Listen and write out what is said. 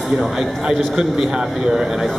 You know, I just couldn't be happier, and I